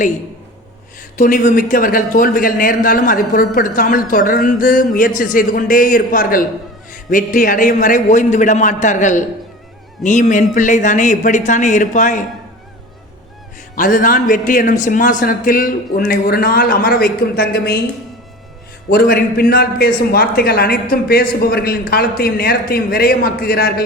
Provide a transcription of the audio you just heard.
துணிவு மிக்கவர்கள் தோல்விகள் நேர்ந்தாலும் அதை பொருட்படுத்தாமல் தொடர்ந்து முயற்சி செய்து கொண்டே இருப்பார்கள். வெற்றி அடையும் வரை ஓய்ந்து விட மாட்டார்கள். நீயும் என் பிள்ளை தானே, இப்படித்தானே இருப்பாய். அதுதான் வெற்றி என்னும் சிம்மாசனத்தில் உன்னை ஒரு நாள் அமர வைக்கும் தங்கமே. ஒருவரின் பின்னால் பேசும் வார்த்தைகள் அனைத்தும் பேசுபவர்களின் காலத்தையும் நேரத்தையும் விரயமாக்குகிறார்கள்.